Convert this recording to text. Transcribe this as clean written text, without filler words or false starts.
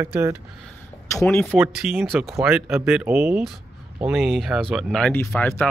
2014, so quite a bit old. Only has what, 95,000.